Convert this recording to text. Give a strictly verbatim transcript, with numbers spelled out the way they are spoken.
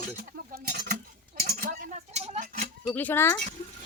গুগলি সোনা।